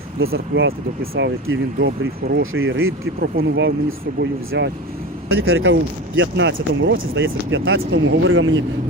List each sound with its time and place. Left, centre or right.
0.3 s speech: right